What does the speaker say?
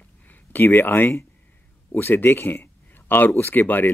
कि वे आएं, उसे देखें और उसके बारे।